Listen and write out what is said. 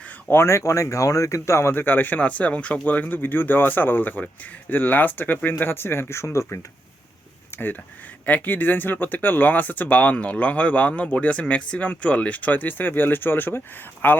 অনেক অনেক গাউনের কিন্তু আমাদের কালেকশন আছে এবং সবগুলো কিন্তু ভিডিও দেওয়া আছে আলাদা আলাদা করে। এই যে লাস্ট একটা প্রিন্ট দেখাচ্ছি, দেখেন কি সুন্দর প্রিন্ট। এটা একই ডিজাইন ছিল প্রত্যেকটা। লং আছে হচ্ছে 52, লং হবে 52, বডি আছে ম্যাক্সিমাম 44, 36 থেকে 42 44 হবে।